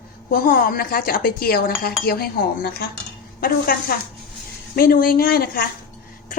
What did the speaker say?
หัวหอมนะคะ จะเอาไปเจียวนะคะ เจียวให้หอมนะคะ มาดูกันค่ะ เมนูง่ายๆนะคะ